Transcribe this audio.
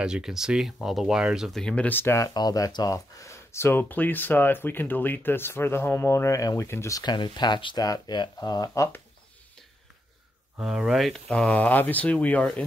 As you can see, all the wires of the humidistat, all that's off. So please, if we can delete this for the homeowner and we can just kind of patch that up. All right. Obviously, we are